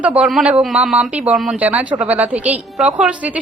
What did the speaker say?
বর্মন এবং মা মাম্পি বর্মন জানায়, ছোটবেলা থেকেই প্রখর স্মৃতি।